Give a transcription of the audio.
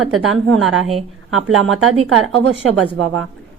मतदान होणार आहे. आपला मताधिकार अवश्य बजवावा.